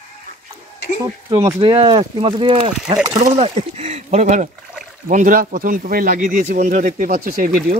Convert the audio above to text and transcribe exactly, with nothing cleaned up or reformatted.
ছোট্ট মাছ রে, কি মাছ রে, ছোট মাছ বড় বড়। বন্ধুরা প্রথম টোপাই লাগিয়ে দিয়েছি বন্ধুরা, দেখতে পাচ্ছ সেই ভিডিও।